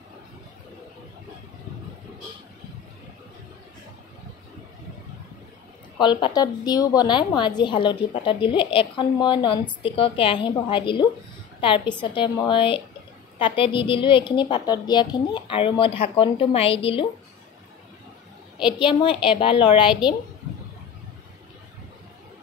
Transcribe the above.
কলপাতত দিও বনায়, মই আজি হালধি পাতত দিলোঁ। এখন মই ননষ্টিকৰ কেৰাহী বহাই দিলোঁ। তাৰপিছতে মই তাতে দি দিলোঁ এইখিনি পাতত দিয়াখিনি আৰু মই ঢাকনটো মাৰি দিলোঁ। এতিয়া মই এবাৰ লৰাই দিম।